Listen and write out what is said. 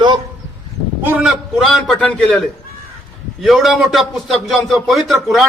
लोक पूर्ण कुराण पठण केलेले. एवढा मोठा पुस्तक जो आमचं पवित्र कुराण.